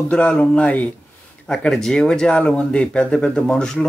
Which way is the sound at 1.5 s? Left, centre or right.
Centre.